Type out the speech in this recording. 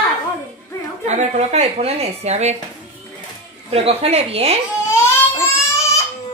A ver, colócale, ponle ese, a ver. Pero cógele bien.